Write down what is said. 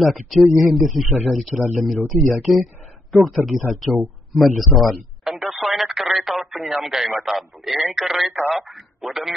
አክቼ ይሄ እንዴት ሊሻሻል ይችላል ለሚለው ጥያቄ ዶክተር ጌታቸው መልሰዋል። እንደሱ አይነት ቅሬታዎች እኛም ጋር ይመጣሉ። ይሄን ቅሬታ ወደሚ